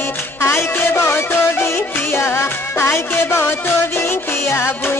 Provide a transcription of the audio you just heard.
هر که با تو وینکیا، هر که با تو وینکیا.